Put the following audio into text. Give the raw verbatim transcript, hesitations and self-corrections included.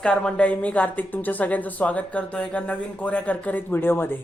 नमस्कार मंडळी, मी कार्तिक तुमच्या सगळ्यांचं स्वागत करतो एका नवीन कोऱ्या करकरीत व्हिडिओमध्ये.